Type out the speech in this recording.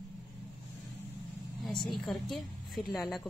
ऐसे ही करके फिर लाला को।